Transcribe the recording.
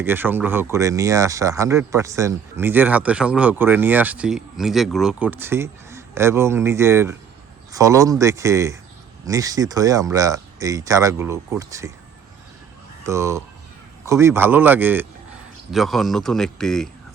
থেকে সংগ্রহ করে নিয়ে আসা, 100% নিজের হাতে সংগ্রহ করে নিয়ে আসছি, নিজে গ্রো করছি এবং নিজের ফলন দেখে নিশ্চিত হয়ে আমরা এই চারাগুলো করছি। তো খুবই ভালো লাগে যখন নতুন একটি